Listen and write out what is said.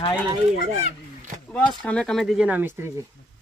बस कमे कमे दीजिए ना मिस्त्री जी।